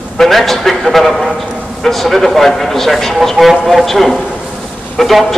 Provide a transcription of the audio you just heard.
The next big development that solidified vivisection was World War II. The doctor